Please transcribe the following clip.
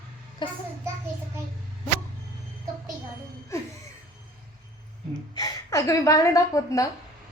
कसं? असं दाखवायचं काही कपडे घालून. अगं, मी बाळ नाही दाखवत ना.